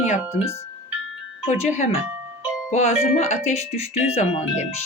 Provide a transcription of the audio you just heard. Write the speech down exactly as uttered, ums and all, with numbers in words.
Yaptınız? Hoca hemen, boğazıma ateş düştüğü zaman demiş.